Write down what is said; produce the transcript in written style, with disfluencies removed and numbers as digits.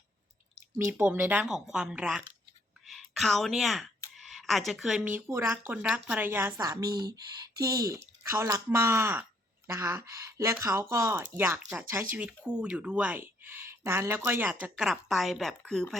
มีปมในด้านของความรัก เขาเนี่ย อาจจะเคยมีคู่รักคนรักภรรยาสามีที่เขารักมากนะคะ และเขาก็อยากจะใช้ชีวิตคู่อยู่ด้วย นะแล้วก็อยากจะกลับไปแบบคือ